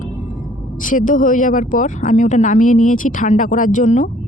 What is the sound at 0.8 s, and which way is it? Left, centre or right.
Speech, left.